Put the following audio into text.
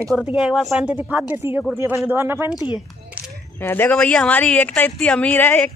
कुर्ती एक बार पहनती थी फाड़ देती है, कुर्ती पहन के दोबारा ना पहनती है। देखो भैया हमारी एकता इतनी अमीर है, एक।